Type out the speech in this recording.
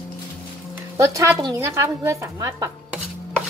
รสชาติตรงนี้นะคะเพื่อนๆสามารถปรับ